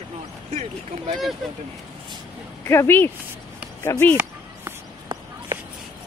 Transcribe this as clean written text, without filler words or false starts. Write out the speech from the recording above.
Not. It will come back and hurt him. Kabir, Kabir.